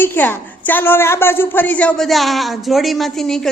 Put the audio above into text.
શીખ્યા. ચાલો, હવે આ બાજુ ફરી જાઓ બધા, જોડીમાંથી નીકળી.